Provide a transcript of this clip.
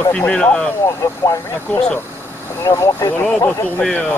Filmer la course. Voilà, on doit tourner.